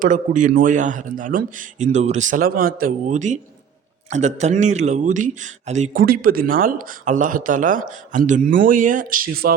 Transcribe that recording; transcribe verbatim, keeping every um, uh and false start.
ஏற்படக்கூடிய நோயாக இருந்தாலும் இந்த ஒரு செலவாத்தை ஊதி அந்த தண்ணீரில் ஊதி அதை குடிப்பதினால் அல்லாஹ் தாலா அந்த நோயை ஷிஃபா.